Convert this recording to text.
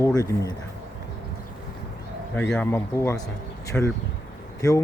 어우러집니다. 여기 한번 보고가서 절.